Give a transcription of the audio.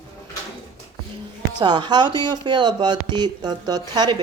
자, how do you feel about the teddy bear?